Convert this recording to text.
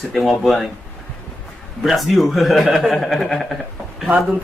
Você tem uma banda, hein? Brasil! Roda um.